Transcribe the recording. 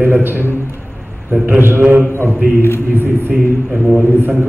Achan, the treasurer of the ECC M. Varghese.